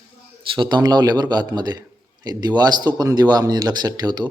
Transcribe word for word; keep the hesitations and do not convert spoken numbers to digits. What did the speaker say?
स्वतःहून लावले बरं का आतमध्ये. हे दिवा असतो, पण दिवा आम्ही लक्षात ठेवतो.